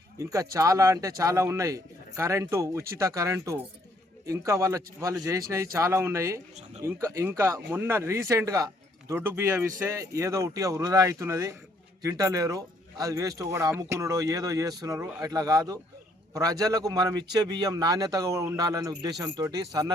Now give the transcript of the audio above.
ఇంకా చాలా అంటే చాలా ఉన్నాయి. కరెంటు, ఉచిత కరెంటు, ఇంకా వాళ్ళు చేసినవి చాలా ఉన్నాయి. ఇంకా మొన్న రీసెంట్గా దొడ్డు బియ్యం ఇస్తే ఏదో ఒకటిగా వృధా అవుతున్నది, తింటలేరు, అది వేస్ట్ కూడా అమ్ముకున్నాడో ఏదో చేస్తున్నారు. అట్లా కాదు, ప్రజలకు మనం ఇచ్చే బియ్యం నాణ్యతగా ఉండాలనే ఉద్దేశంతో సన్న.